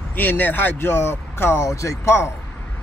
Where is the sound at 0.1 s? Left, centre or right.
Left.